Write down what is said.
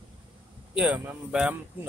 Yeah, man, I'm back.